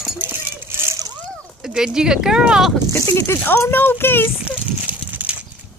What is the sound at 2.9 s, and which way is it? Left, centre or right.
Speech, left.